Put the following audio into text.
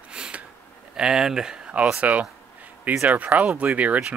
And also, these are probably the original.